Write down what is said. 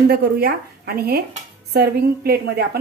बंद करूया आणि हे सर्विंग प्लेटमध्ये आपण.